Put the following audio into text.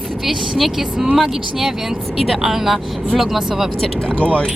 Sypie śnieg, jest magicznie, więc idealna vlogmasowa wycieczka. Mikołaj.